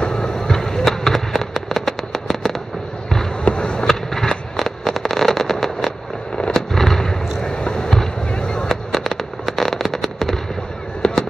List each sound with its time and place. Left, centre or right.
0.0 s fireworks: centre
3.4 s a sound: left
3.8 s fireworks: centre
8.6 s fireworks: centre
11.0 s fireworks: centre